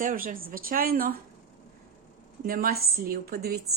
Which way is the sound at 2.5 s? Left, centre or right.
Right.